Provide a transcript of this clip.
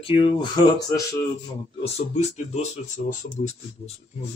Це ж, ну, особистий досвід, це особистий досвід. Ну,